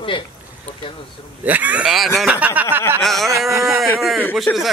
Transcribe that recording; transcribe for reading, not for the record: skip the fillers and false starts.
¿Qué? ¿Por qué nos hicieron? Ah, no. No, all right. Push it aside.